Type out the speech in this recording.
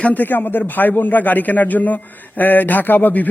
এখান থেকে আমাদের ভাই বোনরা গাড়ি কেনার জন্য ঢাকা বা বিভিন্ন।